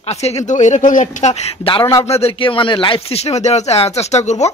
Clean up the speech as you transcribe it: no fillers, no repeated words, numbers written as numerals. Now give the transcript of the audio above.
আজকে কিন্তু এরকম একটা ধারণা আপনাদেরকে মানে লাইভ সিস্টেমে দেওয়ার চেষ্টা করব।